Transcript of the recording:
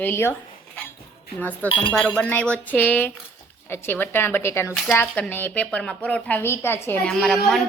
જોઈ લ્યો, મસ્ત સંભારો બનાવ્યો છે. આ છે વટાણા બટેટાનું શાક અને પેપરમાં પરોઠા વીટા છે અને અમારા મન.